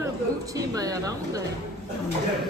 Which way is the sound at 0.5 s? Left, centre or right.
Centre.